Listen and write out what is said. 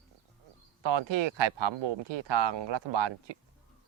ตอนที่ไข่ผำบูมที่ทางรัฐบาล